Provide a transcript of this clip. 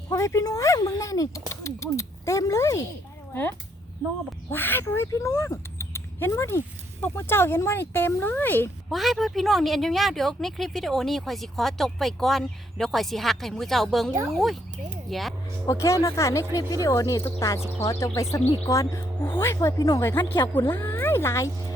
พ่อแม่พี่น้องมึงแน่นี่พุ่นเต็มเลยฮะนอบอกว้ายพ่อแม่พี่น้อง เห็นว่านี่บอกว่าเจ้าเห็นว่านี่เต็มเลยว้ายพ่อแม่พี่น้องนี่อันยาวๆเดี๋ยวในคลิปวิดีโอนี้ข่อยสิขอจบไปก่อนเดี๋ยวข่อยสิหักให้หมู่เจ้าเบิ่งอุ้ยแย่โอเคนะคะในคลิปวิดีโอนี้ตุ๊กตาสิขอจบไว้ส่ำนี้ก่อนโอ้ยพ่อแม่พี่น้องข่อยขั้นเขียวคุณหลายหลาย